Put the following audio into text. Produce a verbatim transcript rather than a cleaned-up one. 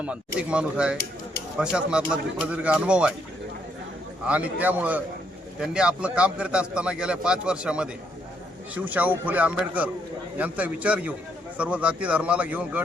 एक माणूस आहे, प्रशासनातला प्रदीर्घ अनुभव आहे आणि त्यामुळं त्यांनी आपलं काम करीत असताना गेल्या पाच वर्षामध्ये शिवशाहू फुले आंबेडकर यांचा विचार घेऊन सर्व जाती धर्माला घेऊन गट.